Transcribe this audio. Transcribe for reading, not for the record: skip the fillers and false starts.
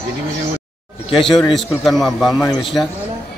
केशवरेड्डी school कन मा बन्मानी वेसिना।